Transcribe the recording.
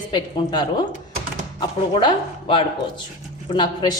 పెట్టుకుంటారు, అప్పుడు కూడా వాడుకోవచ్చు. ఇప్పుడు నాకు ఫ్రెష్.